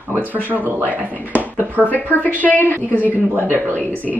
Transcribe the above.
Oh, it's for sure a little light, I think. The perfect, perfect shade, because you can blend it really easy.